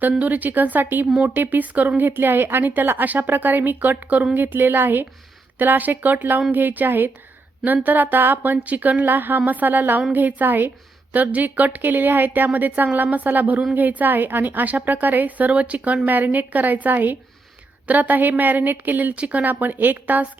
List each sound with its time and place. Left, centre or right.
0.2 s a woman's voice: right
2.0 s a woman's voice: right
19.1 s a woman's voice: right